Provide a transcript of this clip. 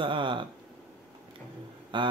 a